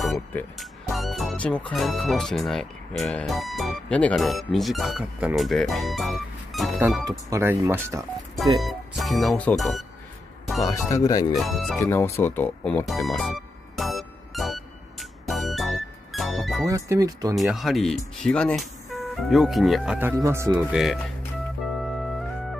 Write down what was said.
と思って、こっちも変えるかもしれない。屋根がね、短かったので、一旦取っ払いました。で、付け直そうと。まあ明日ぐらいにね、付け直そうと思ってます。こうやって見るとね、やはり日がね、容器に当たりますので、